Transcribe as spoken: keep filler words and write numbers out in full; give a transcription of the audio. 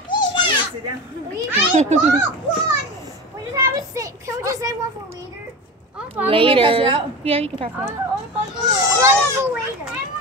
Sit down. I want one. We just have a sit. Can we just save one for later? Later. Yeah, you can pass it out. Later.